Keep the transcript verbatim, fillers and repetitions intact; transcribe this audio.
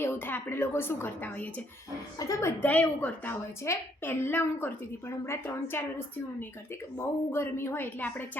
એવું થાય, આપણે લોકો શું કરતા હોઈએ છીએ અથવા બધા એવું કરતા હોય છે. પહેલાં હું કરતી હતી, પણ હમણાં ત્રણ ચાર વર્ષથી હું નહીં કરતી, કે બહુ ગરમી હોય એટલે આપણે.